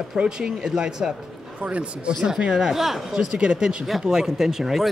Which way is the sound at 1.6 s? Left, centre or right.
Right.